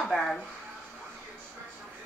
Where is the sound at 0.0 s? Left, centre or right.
Centre.